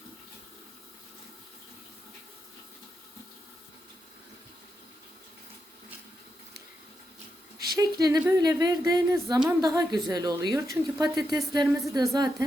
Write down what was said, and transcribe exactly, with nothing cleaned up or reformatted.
Şeklini böyle verdiğiniz zaman daha güzel oluyor. Çünkü patateslerimizi de zaten